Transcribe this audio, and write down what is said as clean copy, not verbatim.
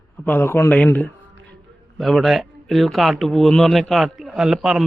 അപ്പോൾ അതൊക്കെ ഉണ്ടായിട്ടുണ്ട്. അവിടെ ഒരു കാട്ടുപൂവെന്ന് പറഞ്ഞ നല്ല പറമ്പ്.